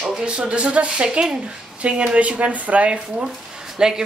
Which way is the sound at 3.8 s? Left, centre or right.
Centre.